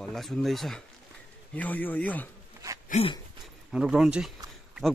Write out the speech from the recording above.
हल्ला सुन्दैछ। यो यो यो हाम्रो ग्राउन्ड चाहिँ।